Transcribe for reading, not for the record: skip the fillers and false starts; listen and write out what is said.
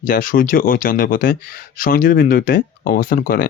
যা সূর্য ও চন্দ্রপথে সংযোগ বিন্দুতে অবস্থান করে।